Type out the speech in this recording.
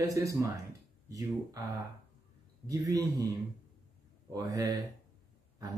Person's mind, you are giving him or her.